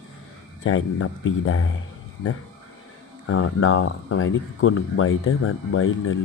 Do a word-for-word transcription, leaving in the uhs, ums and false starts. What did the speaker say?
ចែកដប់ពីរដែរណា។ ដកកន្លែងនេះគឺគុណនឹងបីទៅបានបីនៅ